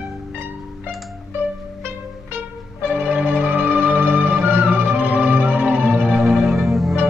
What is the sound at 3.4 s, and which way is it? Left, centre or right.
Music, right.